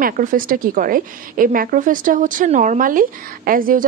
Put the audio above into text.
ম্যাক্রোফেজটা কি করে? এই ম্যাক্রোফেজটা হচ্ছে নর্মালি অ্যাজ।